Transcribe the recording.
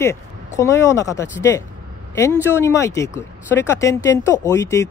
で、このような形で円状に巻いていく。それか点々と置いていく。